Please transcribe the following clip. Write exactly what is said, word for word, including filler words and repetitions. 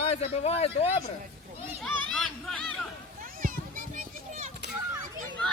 Забивай, добре.